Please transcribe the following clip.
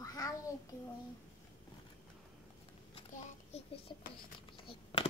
How you doing? Dad, it was supposed to be like.